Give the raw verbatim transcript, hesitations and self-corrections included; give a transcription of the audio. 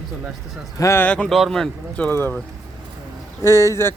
চলে আসতেছে। হ্যাঁ, এখন ডরমেন্ট চলে যাবে। এই যে।